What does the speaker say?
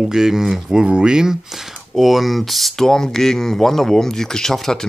Gegen Wolverine und Storm gegen Wonder Woman, die es geschafft hat, den